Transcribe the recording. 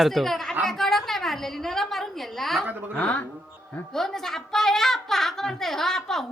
तो. आम्ही काय कडक नाही मारलेली, नरम मारून गेला. हा? हो ना, आप्पा या आप्पा हाक मारताय, हो आप्पा.